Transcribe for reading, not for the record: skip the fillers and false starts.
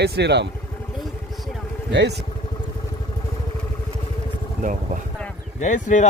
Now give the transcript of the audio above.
Jai Sriram. Jai Jai Sriram.